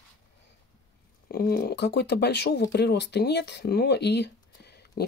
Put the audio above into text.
Какой-то большого прироста нет, но и не